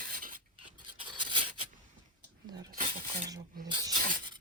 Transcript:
Зараз покажу ближче.